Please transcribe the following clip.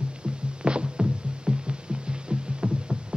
(no speech)